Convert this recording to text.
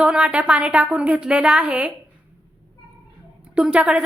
2 वाट्या पाणी टाकून घेतलेलं आहे. तुमच्याकडे.